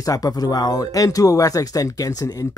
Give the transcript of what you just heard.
Breath of the Wild, and to a lesser extent Genshin Impact.